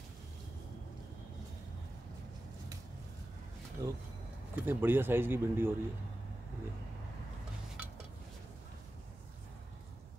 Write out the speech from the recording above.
तो कितने बढ़िया साइज़ की भिंडी हो रही है।